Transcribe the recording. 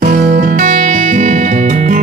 (no speech)